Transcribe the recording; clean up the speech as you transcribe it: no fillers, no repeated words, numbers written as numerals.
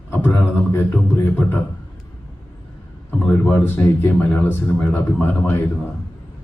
അപ്പോഴാണ് നമുക്ക് ഏറ്റവും പ്രിയപ്പെട്ട, നമ്മൾ ഒരുപാട് സ്നേഹിക്കുകയും മലയാള സിനിമയുടെ അഭിമാനമായിരുന്ന.